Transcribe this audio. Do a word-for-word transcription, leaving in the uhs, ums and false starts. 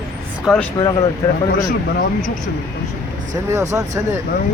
Siz karışmayın kadar telefonu verin. Ben karışırım. Ben abimi çok seviyorum. Karışırım. Sen de olsan sen de Ben.